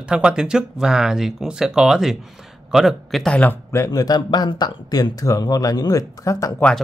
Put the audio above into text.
Thăng quan tiến chức và gì cũng sẽ có gì, có được cái tài lộc đấy, người ta ban tặng tiền thưởng hoặc là những người khác tặng quà cho.